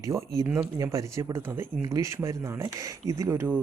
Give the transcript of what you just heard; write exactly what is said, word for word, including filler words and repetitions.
Video ഇന്ന് ഞാൻ പരിചയപ്പെടുത്തുന്നത് ഇംഗ്ലീഷ് മരുന്നാണ്. ഇതിലൊരു.